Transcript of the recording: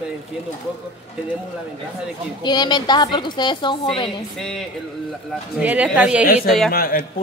Me defiendo un poco, tenemos la ventaja de que tienen ventaja porque ustedes son jóvenes. Y él está viejito ya.